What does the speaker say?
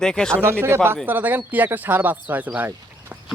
দেখে শুনে নিতে পারবে। বাচ্চারা দেখেন কি একটা সার বাচ্চা হয়েছে ভাই।